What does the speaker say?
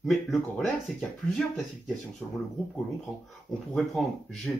Mais le corollaire, c'est qu'il y a plusieurs classifications selon le groupe que l'on prend. On pourrait prendre G.